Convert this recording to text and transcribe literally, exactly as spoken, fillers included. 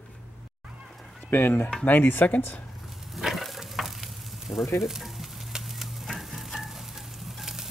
It's been ninety seconds. Rotate it.